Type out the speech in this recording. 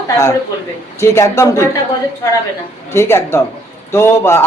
তারপরে বলবে। ঠিক, একদম ঠিক। উল্টোপাল্টা গজব ছড়াবে না। ঠিক, একদম। তো।